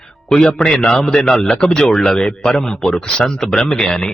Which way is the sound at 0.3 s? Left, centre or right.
Centre.